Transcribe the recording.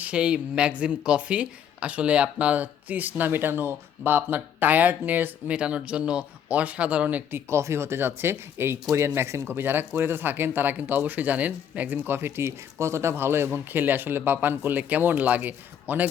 সেই Maxim coffee আসলে আপনার তৃষ্ণা মেটানো বা আপনার টায়ার্ডনেস মেটানোর জন্য অসাধারণ একটি কফি হতে যাচ্ছে এই Korean Maxim coffee. যারা কোরিয়াতে থাকেন তারা কিন্তু অবশ্যই জানেন ম্যাক্সিম কফিটি কতটা ভালো এবং খেলে আসলে বা পান করলে কেমন লাগে। অনেক।